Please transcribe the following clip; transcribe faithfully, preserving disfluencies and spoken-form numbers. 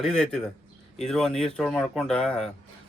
ಐತಿ ಇದು. ಇದ್ರ ನೀರು ಸ್ಟೋರ್ ಮಾಡ್ಕೊಂಡ.